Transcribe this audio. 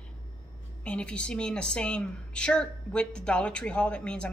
And if you see me in the same shirt with the Dollar Tree haul, that means I'm